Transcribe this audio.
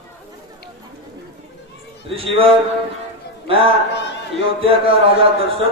ऋषिवर, मैं अयोध्या का राजा दशरथ।